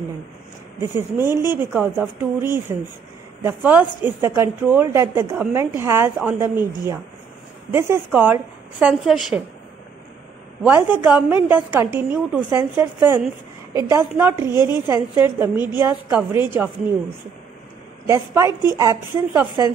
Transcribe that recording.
This is mainly because of two reasons. The first is the control that the government has on the media. This is called censorship. While the government does continue to censor films, it does not really censor the media's coverage of news. Despite the absence of